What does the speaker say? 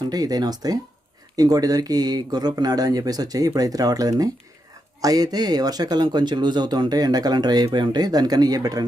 ఉంటే ఇదైనా వస్తాయి. ఇంకోటి ఇదివరకు గుర్రపు నాడ అని చెప్పేసి వచ్చాయి, ఇప్పుడైతే రావట్లేదండి. అవి అయితే వర్షాకాలం కొంచెం లూజ్ అవుతూ ఉంటాయి, ఎండాకాలం డ్రై అయిపోయి ఉంటాయి. దానికన్నా ఇవే బెటర్ అండి.